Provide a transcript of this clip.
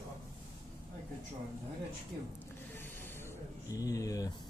Так і що, гарячків. І.